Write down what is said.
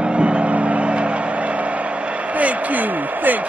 Thank you. Thank